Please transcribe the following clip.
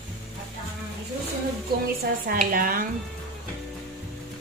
At ang isusunod kong isasalang.